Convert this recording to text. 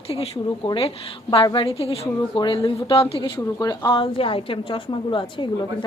থেকে শুরু করে বারবারি থেকে শুরু করে লুই ভুটন থেকে শুরু করে অল যে আইটেম চশমাগুলো আছে এগুলো কিন্তু।